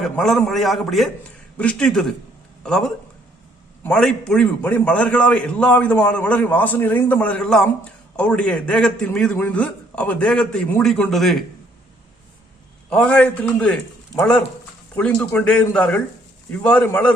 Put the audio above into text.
மலர் மழையாக அப்படியே விருஷ்டித்தது. அதாவது மழை பொழிவு, மலர்களாக எல்லா விதமான மலர்கள், வாசனை நிறைந்த மலர்கள்லாம் அவருடைய தேகத்தின் மீது விழுந்து அவர் தேகத்தை மூடிக்கொண்டது. ஆகாயத்திலிருந்து மலர் பொழிந்து கொண்டே இருந்தார்கள். இவ்வாறு மலர்